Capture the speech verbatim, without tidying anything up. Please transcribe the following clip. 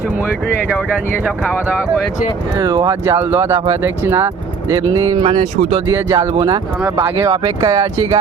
মুড়ি টুড়ি এটা ওটা নিয়ে সব খাওয়া দাওয়া করেছে। লোহার জাল দেওয়া, তারপরে দেখছি না এমনি মানে সুতো দিয়ে জাল বোনা। আমরা বাঘের অপেক্ষায় আছি।